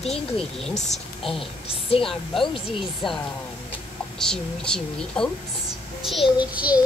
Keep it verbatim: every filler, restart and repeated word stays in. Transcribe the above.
The ingredients and sing our Mosey song. Chewy, chewy oats. Chewy, chewy.